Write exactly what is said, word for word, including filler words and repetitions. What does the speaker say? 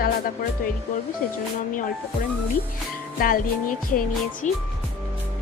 আলাদা করে তৈরি করবে, সেজন্য আমি অল্প করে মুড়ি ডাল দিয়ে নিয়ে খেয়ে নিয়েছি।